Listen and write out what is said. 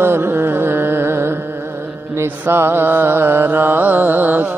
पर निसारा।